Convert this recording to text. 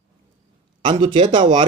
అందుచేత వారి.